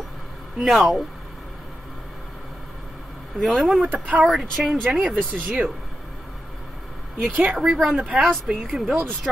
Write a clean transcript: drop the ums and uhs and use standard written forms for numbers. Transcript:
No. The only one with the power to change any of this is you. You can't rerun the past, but you can build a strong